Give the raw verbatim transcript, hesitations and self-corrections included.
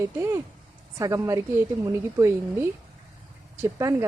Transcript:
అయితే సగం వరకు అయితే మునిగిపోయింది. చెప్పాను.